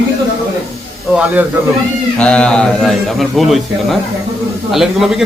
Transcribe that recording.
ও আলিয়ার লোক। হ্যাঁ রাইট, আপনার ভুল হয়েছিল না? আলিয়ার লবিকে।